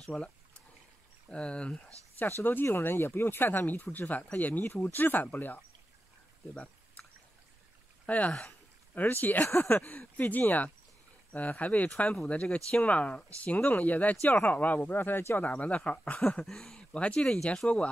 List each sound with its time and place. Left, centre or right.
0.1 s speech: centre
1.3 s speech: centre
2.1 s speech: left
6.5 s a sound: left
8.3 s speech: centre
8.9 s speech: left
9.4 s speech: left
9.7 s speech: left
12.3 s speech: centre; by 15.4 s left
15.4 s speech: left
16.4 s speech: centre
16.9 s speech: centre